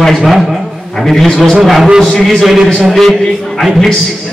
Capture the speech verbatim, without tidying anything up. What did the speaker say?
वाइजमा हामी रिलिज गर्छौँ र हाम्रो सिरिज अहिले रिसेन्टली आइफ्लिक्स।